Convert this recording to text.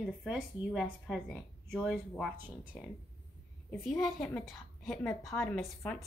The first U.S. president, George Washington. If you had Hippopotamus front